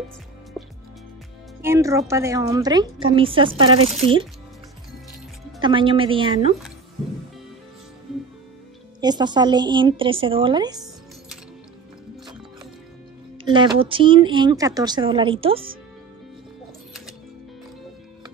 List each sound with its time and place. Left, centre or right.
0.6 s music: centre
1.6 s a woman's voice: centre
5.6 s a woman's voice: centre
9.0 s a woman's voice: centre
13.4 s a woman's voice: centre